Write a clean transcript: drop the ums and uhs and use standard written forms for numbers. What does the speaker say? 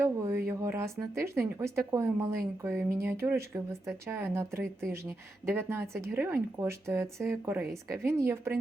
Його раз на тиждень, ось такої маленької мініатюрочки вистачає на 3 тижні. 19 гривень коштує, це корейська. Він є, в принципі,